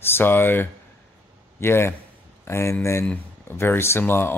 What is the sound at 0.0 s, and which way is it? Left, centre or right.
Speech, left.